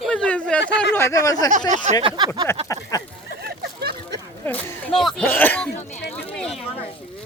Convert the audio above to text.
ไม่ซื้อเสื้อสาวน้อยแต่ว่าใส่เสื้อกับคุณ เนาะ